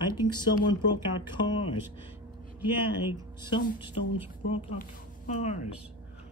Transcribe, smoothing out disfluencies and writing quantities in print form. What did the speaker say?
I think someone broke our cars. Yeah, some stones broke our cars.